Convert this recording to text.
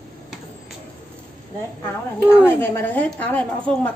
Đấy, áo này, những áo này về mà được hết, áo này mà áo phông mặc.